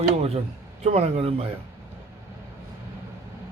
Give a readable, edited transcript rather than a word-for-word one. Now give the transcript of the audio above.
이것은 조만한 건 얼마야?